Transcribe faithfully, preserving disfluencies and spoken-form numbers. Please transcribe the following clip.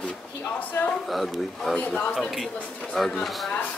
He also ugly, ugly, ugly, ugly.